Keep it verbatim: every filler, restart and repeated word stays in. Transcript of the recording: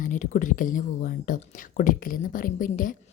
ഞാനൊരു കുടിരിക്കലിന് പോവുകയാണ് കേട്ടോ. കുടിരിക്കലെന്ന് പറയുമ്പോൾ എന്റെ.